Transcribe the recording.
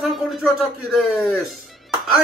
さんこんにちは、チャッキーです。は